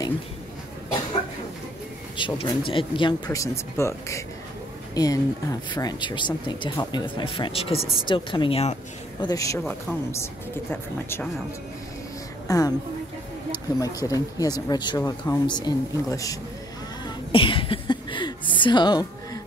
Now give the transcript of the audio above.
Children, a young person's book in French or something to help me with my French, because it's still coming out. Oh, there's Sherlock Holmes. I could get that for my child. Who am I kidding? He hasn't read Sherlock Holmes in English. So,